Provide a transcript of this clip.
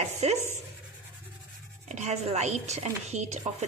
It has light and heat of